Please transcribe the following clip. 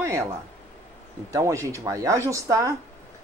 Ela. Então a gente vai ajustar.